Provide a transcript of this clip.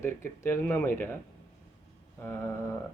এদেরকে তেল না মাইরা।